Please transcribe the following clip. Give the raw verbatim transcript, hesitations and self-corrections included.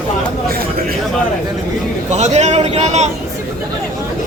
ഫഹദിനാണ് വിളിക്കണോ?